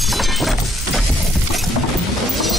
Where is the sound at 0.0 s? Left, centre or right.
Centre.